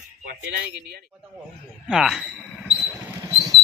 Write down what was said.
હા.